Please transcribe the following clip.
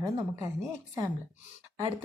നമുക്കതിന് എക്സാമ്പിൾ. അടുത്ത.